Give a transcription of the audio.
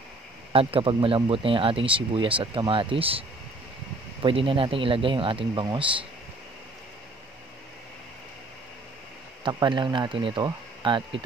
At kapag malambot na yung ating sibuyas at kamatis, pwede na natin ilagay yung ating bangus. Takpan lang natin ito at ito.